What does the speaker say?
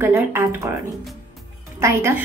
Colour add করা নেই, তাই এটা।